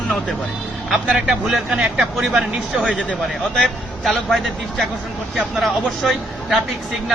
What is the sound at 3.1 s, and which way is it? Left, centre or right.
A man's voice, centre.